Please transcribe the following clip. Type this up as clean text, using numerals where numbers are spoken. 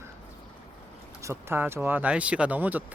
좋다, 좋아. 날씨가 너무 좋다.